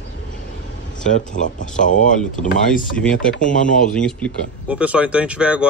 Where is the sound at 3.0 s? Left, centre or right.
Centre.